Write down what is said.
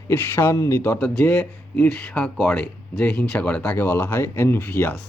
ঈর্ষান্বিত অর্থাৎ যে ঈর্ষা করে, যে হিংসা করে তাকে বলা হয় এনভিয়াস।